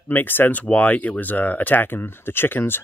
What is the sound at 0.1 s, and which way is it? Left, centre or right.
Speech, left.